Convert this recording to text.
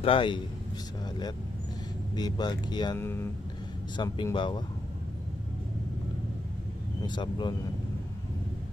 Dry, bisa lihat di bagian samping bawah ini sablon.